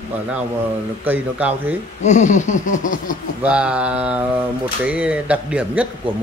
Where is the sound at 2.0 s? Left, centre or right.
Left.